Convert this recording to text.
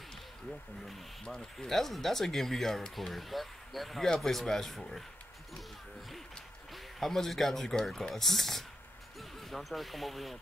Yes, I'm doing that. Buying a Switch. That's a game we gotta record. You gotta play Smash 4. How much does capture card cost? Don't try to come over here and